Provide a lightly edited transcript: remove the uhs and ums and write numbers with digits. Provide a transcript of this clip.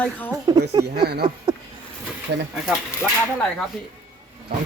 เบอร์45เนาะใช่ไหม นะครับ ราคาเท่าไหร่ครับพี่